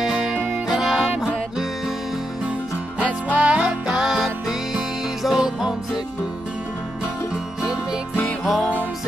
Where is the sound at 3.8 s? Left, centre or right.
Centre.